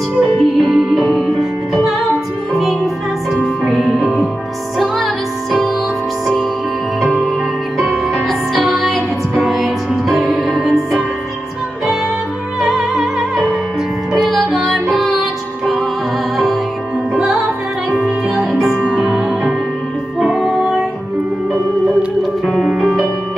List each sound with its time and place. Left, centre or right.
0.4 s music: centre
3.6 s music: centre
7.0 s music: centre
12.6 s music: centre
17.1 s music: centre
22.5 s music: centre